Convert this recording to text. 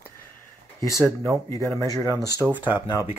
He said, nope, you got to measure it on the stovetop now.